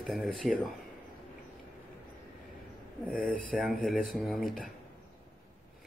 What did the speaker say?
Está en el cielo. Ese ángel es mi mamita.